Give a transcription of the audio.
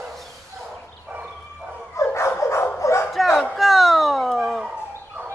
Choco.